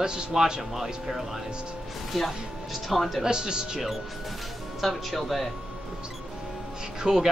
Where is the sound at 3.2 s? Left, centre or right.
Right.